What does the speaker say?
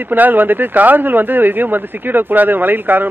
பாதிப்பினால் வந்துட்டு கார்கள் வந்து எங்கேயும் வந்து சிக்கிவிடக்கூடாது மழையில் காரணம்.